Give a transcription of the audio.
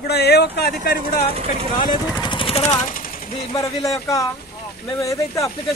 కూడా ఏ ఒక్క అధికారి కూడా ఇక్కడికి రాలేదు. ఇక్కడ మరి వీళ్ళ యొక్క మేము ఏదైతే అప్లికేషన్.